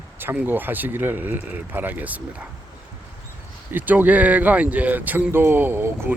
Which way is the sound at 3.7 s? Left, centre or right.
Right.